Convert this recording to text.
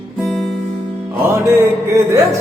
অনেক কেঁদেছি।